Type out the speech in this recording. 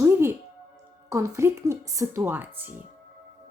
Можливі конфліктні ситуації.